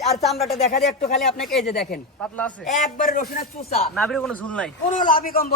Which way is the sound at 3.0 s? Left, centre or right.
Left.